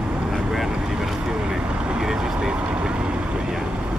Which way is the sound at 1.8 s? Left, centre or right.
Right.